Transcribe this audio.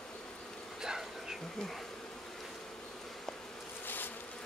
Так.